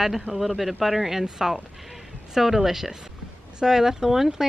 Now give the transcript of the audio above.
Add a little bit of butter and salt. So delicious. So I left the one plant.